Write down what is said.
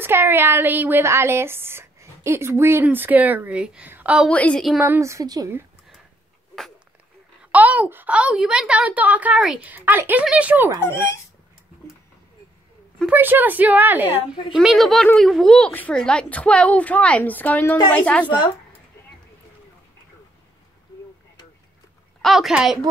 Scary alley with Alice. It's weird and scary. Oh, what is it? Your mum's for gin? Oh, you went down a dark alley. Ali, isn't this your alley? I'm pretty sure that's your alley. Yeah, I'm pretty sure. You mean the one we walked through like 12 times going on the way to Asda? Well. Okay.